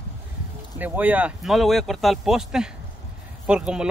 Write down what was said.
No le voy a cortar el poste, porque como